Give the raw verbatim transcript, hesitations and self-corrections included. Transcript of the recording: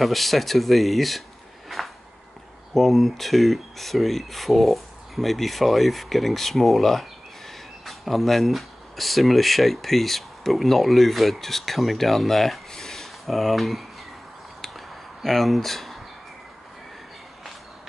Have a set of these, one, two, three, four, maybe five, getting smaller, and then a similar shaped piece but not louvered, just coming down there. Um, and.